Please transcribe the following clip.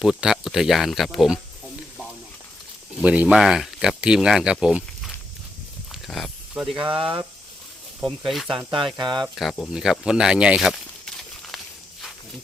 พุทธอุทยานครับผม มื้อนี้มากับทีมงานครับผม ครับ สวัสดีครับ ผมเคยอีสานใต้ครับ ครับผมนี่ครับหัวหน้าใหญ่ครับ